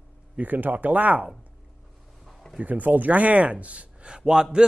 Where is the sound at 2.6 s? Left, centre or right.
Right.